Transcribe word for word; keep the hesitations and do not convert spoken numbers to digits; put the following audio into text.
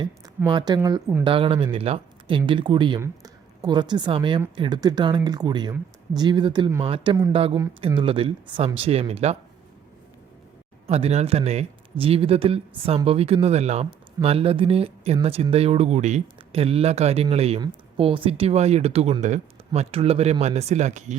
മാറ്റങ്ങൾ ഉണ്ടാകണമെന്നില്ല. എങ്കിൽ കൂടിയും കുറച്ച് സമയം എടുത്തിട്ടാണെങ്കിൽ കൂടിയും ജീവിതത്തിൽ മാറ്റമുണ്ടാകും എന്നുള്ളതിൽ സംശയമില്ല. അതിനാൽ തന്നെ ജീവിതത്തിൽ സംഭവിക്കുന്നതെല്ലാം നല്ലതിന് എന്ന ചിന്തയോടുകൂടി എല്ലാ കാര്യങ്ങളെയും പോസിറ്റീവായി എടുത്തുകൊണ്ട് മറ്റുള്ളവരെ മനസ്സിലാക്കി.